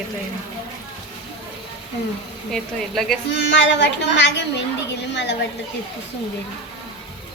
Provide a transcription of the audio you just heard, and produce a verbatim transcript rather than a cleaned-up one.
येतोय येतोय लगेच. मला वाटलं मागे मेहंदी गेली, मला वाटलं ते पुसून गेली.